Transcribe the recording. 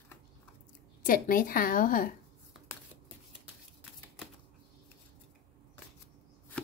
7ไม้เท้าค่ะ